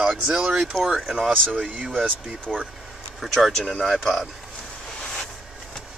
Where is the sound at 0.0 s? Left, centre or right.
Centre.